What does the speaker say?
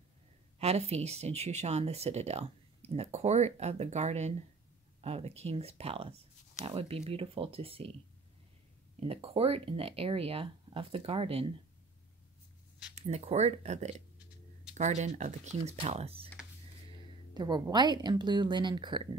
Had a feast in Shushan the citadel, in the court of the garden of the king's palace. That would be beautiful to see. In the court in the area of the garden, in the court of the garden of the king's palace, there were white and blue linen curtains.